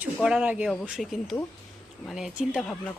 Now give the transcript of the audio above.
কিছু করার আগে অবশ্যই কিন্তু মানে চিন্তা ভাবনা।